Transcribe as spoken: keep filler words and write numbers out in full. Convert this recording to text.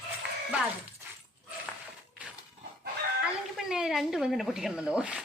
Bag. അല്ലെങ്കിൽ പിന്നെ രണ്ട് തന്നെ പൊട്ടിക്കണമെന്നുണ്ടോ?